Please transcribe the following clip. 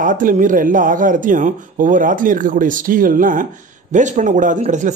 ஆற்றுல மீறுற எல்லா ஆகாரத்தையும் ஒவ்வொரு ஆற்றுலையும் இருக்கக்கூடிய ஸ்ரீகள்லாம் வேஸ்ட் பண்ணக்கூடாதுன்னு கடைசியில்.